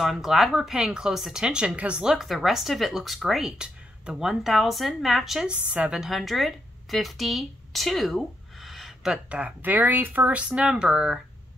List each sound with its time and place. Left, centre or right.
0.0 s speech: centre
2.1 s speech: centre
5.5 s speech: centre
5.9 s speech: centre
9.1 s speech: right